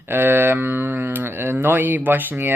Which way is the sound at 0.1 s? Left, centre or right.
Right.